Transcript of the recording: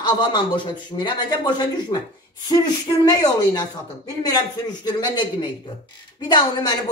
Avaman başa düşmürəm, məncə başa düşmə. Sürüşdürmə yolu ilə satıb. Bilmirəm sürüşdürmə nə deməkdir. Bir də onu məni.